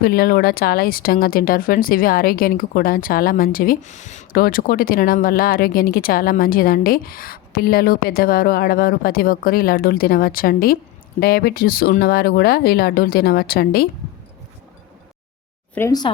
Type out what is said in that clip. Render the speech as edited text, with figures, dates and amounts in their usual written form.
పిల్లలు కూడా చాలా ఇష్టంగా తింటారు ఫ్రెండ్స్. ఇవి ఆరోగ్యానికి కూడా చాలా మంచివి. రోజుకోటి తినడం వల్ల ఆరోగ్యానికి చాలా మంచిదండి. పిల్లలు, పెద్దవారు, ఆడవారు ప్రతి ఒక్కరు ఈ లడ్డూలు తినవచ్చండి. డయాబెటీస్ ఉన్నవారు కూడా ఈ లడ్డూలు తినవచ్చండి ఫ్రెండ్స్.